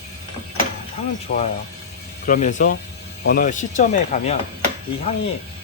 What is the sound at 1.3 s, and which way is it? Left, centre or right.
Speech, left.